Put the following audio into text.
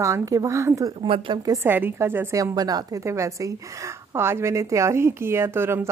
के बाद मतलब कि सहरी का जैसे हम बनाते थे वैसे ही आज मैंने तैयारी की है। तो रमज़ान।